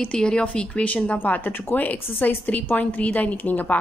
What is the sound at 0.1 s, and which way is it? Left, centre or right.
Speech, centre.